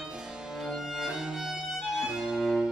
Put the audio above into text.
(no speech)